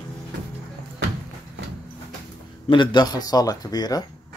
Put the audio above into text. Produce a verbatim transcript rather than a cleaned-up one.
من الداخل صالة كبيرة.